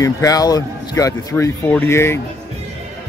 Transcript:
Impala, it's got the 348.